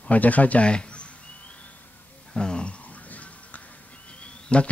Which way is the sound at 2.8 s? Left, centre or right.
Left.